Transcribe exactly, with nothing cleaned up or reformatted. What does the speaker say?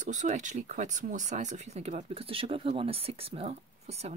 It's also actually quite small size if you think about it, because the Sugarpill one is six mil for seven.